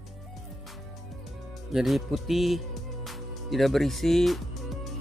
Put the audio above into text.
Jadi putih, tidak berisi.